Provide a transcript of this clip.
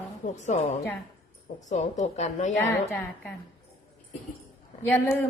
62 จ้า 62ตัวกันเนาะยา จ้า เนาะ จ้ากัน อย่าลืม